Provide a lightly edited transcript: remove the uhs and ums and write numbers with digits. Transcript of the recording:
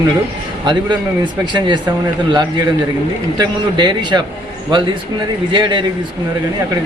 అది కూడా మేము ఇన్స్పెక్షన్ చేస్తామని అతను లాక్ చేయడం జరిగింది. ఇంతకుముందు డైరీ షాప్ వాళ్ళు తీసుకున్నది విజయ డైరీకి తీసుకున్నారు, కానీ అక్కడ.